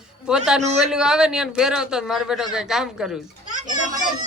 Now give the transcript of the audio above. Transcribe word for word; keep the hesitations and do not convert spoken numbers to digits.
પોતાનું ઓલું આવે ને એને ફેરવતો મારો બેટો કઈ કામ કરું.